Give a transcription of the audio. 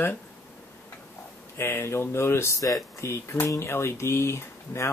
And you'll notice that the green LED now